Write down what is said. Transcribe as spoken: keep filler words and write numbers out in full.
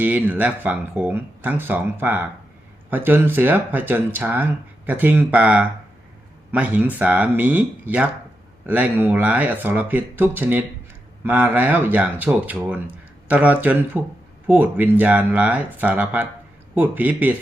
จีนและฝั่งโขงทั้งสองฝาก ผจญเสือผจญช้าง กระทิงป่า มหิงสาหมียักษ์ และงูร้ายอสรพิษทุกชนิด มาแล้วอย่างโชกโชน ตลอดจนพูดวิญญาณร้ายสารพัดพูดผีปี